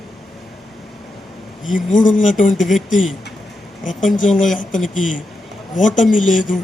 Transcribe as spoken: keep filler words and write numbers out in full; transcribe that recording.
ఈ మూడున్నటువంటి వ్యక్తి ప్రపంచంలో అతనికి ఓటమి లేదు.